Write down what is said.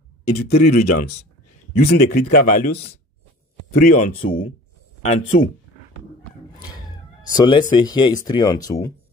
into three regions using the critical values 3 on 2 and 2. So let's say here is 3 on 2.